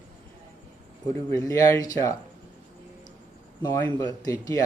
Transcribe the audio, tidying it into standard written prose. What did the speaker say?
ഒരു വെള്ളിയാഴ്ച നോയമ്പ് തെറ്റിയാൽ.